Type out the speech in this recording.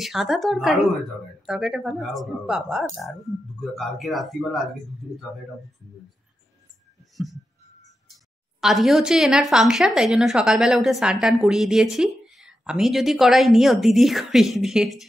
সাদা তরকারি, তরকারিটা ভালো হচ্ছে বাবা, দারুণ। কালকে রাত্রিবেলা, আজকে দুপুরে তরকারিটা খুব সুন্দর। আজকে হচ্ছে এনার ফাংশন, তাই জন্য সকালবেলা উঠে স্নান টান করিয়ে দিয়েছি। আমি যদি করাই নি, ও দিদি করিয়ে দিয়েছে।